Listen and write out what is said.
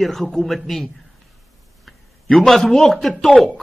Gekom het nie. You must walk the talk.